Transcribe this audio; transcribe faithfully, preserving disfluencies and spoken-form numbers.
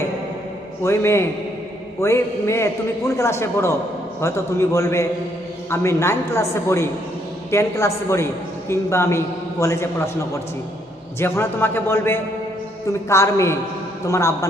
ওই মেয়ে, ওই মেয়ে, তুমি কোন ক্লাসে পড়ো? হয়তো তুমি বলবে, আমি নাইন ক্লাসে পড়ি, টেন ক্লাসে পড়ি, কিংবা আমি কলেজে পড়াশোনা করছি। যখন তোমাকে বলবে তুমি কার মেয়ে, তোমার আব্বা।